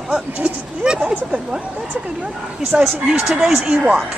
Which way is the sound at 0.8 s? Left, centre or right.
Centre.